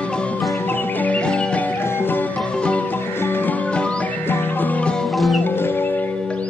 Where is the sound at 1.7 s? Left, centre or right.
Left.